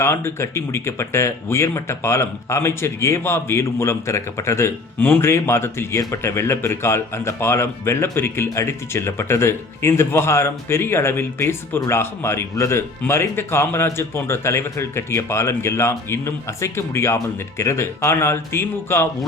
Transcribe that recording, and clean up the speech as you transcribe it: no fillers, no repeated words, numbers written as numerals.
ஆண்டு கட்டி முடிக்கப்பட்ட உயர்மட்ட பாலம் அமைச்சர் ஏவா வேலு மூலம் திறக்கப்பட்டது. 3 மாதத்தில் ஏற்பட்ட வெள்ளப்பெருக்கால் அந்த பாலம் வெள்ளப்பெருக்கில் அடித்துச் செல்லப்பட்டது. இந்த விவகாரம் பெரிய அளவில் பேசுபொருளாக மாறியுள்ளது. மறைந்த காமராஜர் போன்ற தலைவர்கள் கட்டிய பாலம் எல்லாம் இன்னும் அசைக்க முடியாமல் நிற்கிறது. ஆனால் திமுக.